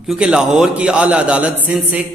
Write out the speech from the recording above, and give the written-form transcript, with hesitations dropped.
क्योंकि लाहौर की आला अदालत सिंध से।